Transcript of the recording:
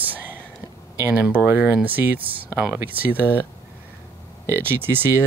And embroider in the seats. I don't know if you can see that. Yeah, GTCS.